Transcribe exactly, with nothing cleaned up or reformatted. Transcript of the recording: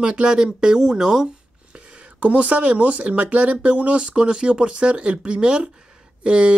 McLaren P uno. Como sabemos, el McLaren P uno es conocido por ser el primer eh,